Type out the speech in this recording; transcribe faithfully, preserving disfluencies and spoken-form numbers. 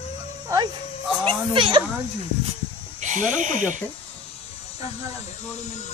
Ay. Ah, no manches. ¿No era un coyote? Ajá, a lo mejor una.